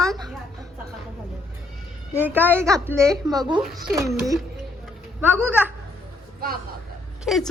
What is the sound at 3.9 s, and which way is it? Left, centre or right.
A woman's voice, centre.